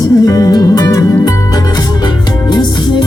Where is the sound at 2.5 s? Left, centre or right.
Left.